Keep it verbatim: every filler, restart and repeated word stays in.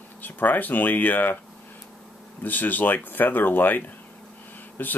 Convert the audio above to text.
Surprisingly, uh, this is like feather light. This is